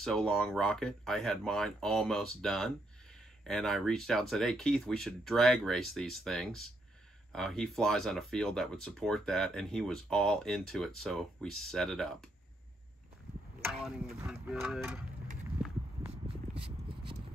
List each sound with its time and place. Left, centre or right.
0.0 s speech: centre
13.7 s speech: centre
15.6 s walk: centre
16.1 s a sound: right